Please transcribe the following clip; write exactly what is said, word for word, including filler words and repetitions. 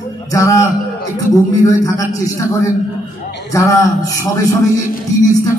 যারা একটু গম্ভীর হয়ে থাকার চেষ্টা করেন, যারা সবে সবে টিনেজটা।